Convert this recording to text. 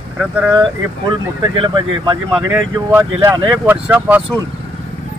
खरं तर हे पूल मुक्त केलं पाहिजे. माझी मागणी आहे की बाबा गेल्या अनेक वर्षापासून.